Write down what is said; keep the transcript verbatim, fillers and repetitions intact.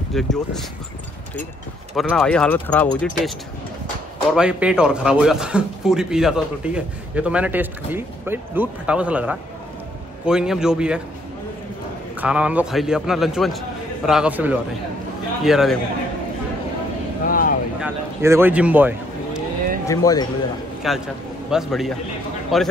जगजोत, ठीक है। वरना भाई हालत ख़राब हो गई थी टेस्ट, और भाई पेट और ख़राब हो जाता पूरी पी जाता तो, ठीक है। ये तो मैंने टेस्ट कर ली भाई, दूध फटा हुआ सा लग रहा है, कोई नहीं, अब जो भी है। खाना वाना तो खा ही लिया अपना, लंच वंच। राघव से मिलवाते हैं। ये रहा देखो, हाँ भाई ये देखो ये gym boy, gym boy देख लो जरा। क्या हाल चाल? बस बढ़िया। और इसे।